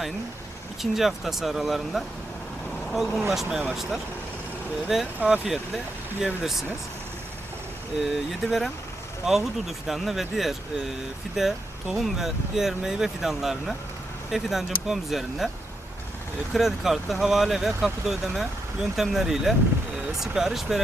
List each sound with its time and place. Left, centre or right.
0.8 s speech: centre
8.0 s speech: centre
16.6 s speech: centre